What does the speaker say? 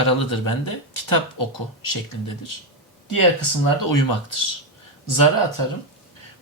Aralıdır bende. Kitap oku şeklindedir. Diğer kısımlarda uyumaktır. Zarı atarım.